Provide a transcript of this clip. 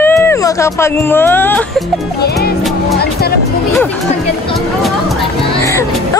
Makapag mo. Yes, ako. Ang sarap gumising pag ganito ang.